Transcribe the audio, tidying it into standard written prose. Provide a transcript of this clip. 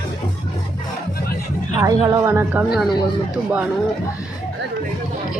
Hi, hello, வணக்கம். நான் உங்கள் முத்து பானு.